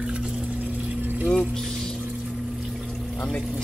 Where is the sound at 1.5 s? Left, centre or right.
Centre.